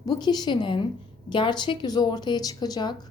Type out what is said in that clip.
Bu kişinin gerçek yüzü ortaya çıkacak.